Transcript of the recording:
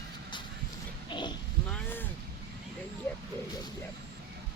มาอย่าเหยียบเลยอย่าเหยียบ